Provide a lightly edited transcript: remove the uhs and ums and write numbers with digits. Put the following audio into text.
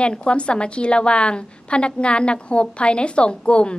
ໜ້ນຄວາມສາມັກຄີລະຫວ່າງພະນັກງານນັກຮົບພາຍໃນສອງກົມ.